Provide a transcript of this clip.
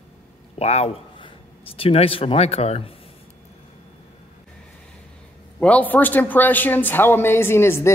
Wow, it's too nice for my car. Well, first impressions, how amazing is this?